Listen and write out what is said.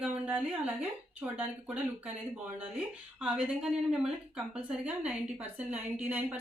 ఉండాలి, అలాగే చూడడానికి కూడా లుక్ అనేది బాగుండాలి. ఆ విధంగా నేను మిమ్మల్ని కంపల్సరీగా 90%, 99.